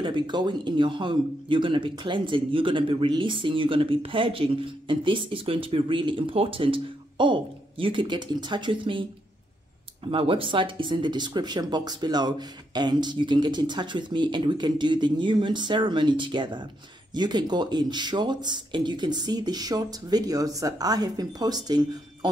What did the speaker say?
To be going in your home, you're going to be cleansing, you're going to be releasing, you're going to be purging, and this is going to be really important. Or you could get in touch with me. My website is in the description box below, and you can get in touch with me and we can do the new moon ceremony together. You can go in shorts and you can see the short videos that I have been posting.